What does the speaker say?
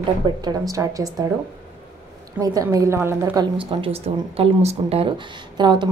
పెట్టడం స్టార్ట్ చేస్తాడు. మిగిలిన వాళ్ళందరూ కళ్ళు మూసుకొని కళ్ళు మూసుకుంటారు. తర్వాత.